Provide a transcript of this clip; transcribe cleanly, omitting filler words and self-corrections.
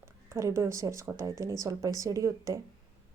ಕರಿಬೇವು ಸೇರಿಸ್ಕೊತಾ ಇದ್ದೀನಿ. ಸ್ವಲ್ಪ ಸಿಡಿಯುತ್ತೆ.